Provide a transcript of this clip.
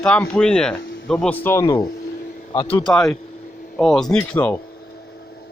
Tam płynie do Bostonu. A tutaj, o, zniknął.